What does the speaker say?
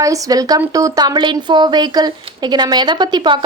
Guys, welcome to Tamil Info Vehicle. இன்றைக்கி நம்ம எதை பற்றி பார்க்க